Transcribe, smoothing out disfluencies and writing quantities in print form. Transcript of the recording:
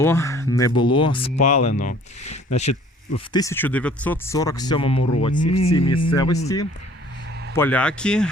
Не було спалено. Значить, в 1947 році в цій місцевості поляки.